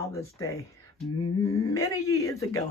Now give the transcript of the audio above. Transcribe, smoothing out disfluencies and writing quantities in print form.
Father's Day many years ago.